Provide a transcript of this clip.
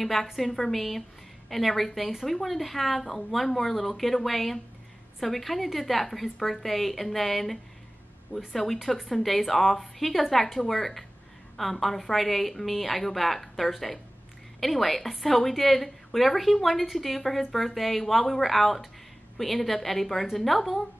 Back soon for me and everything. So we wanted to have one more little getaway. So we kind of did that for his birthday, and then so we took some days off. He goes back to work on a Friday. Me, I go back Thursday. Anyway, so we did whatever he wanted to do for his birthday. While we were out, we ended up at a Barnes & Noble.